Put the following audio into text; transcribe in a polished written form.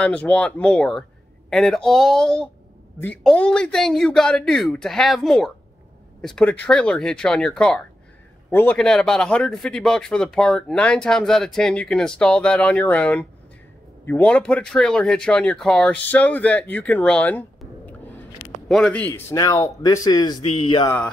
Want more, and the only thing you got to do to have more is put a trailer hitch on your car. We're looking at about 150 bucks for the part. 9 times out of 10, you can install that on your own. You want to put a trailer hitch on your car so that you can run one of these. Now, this is the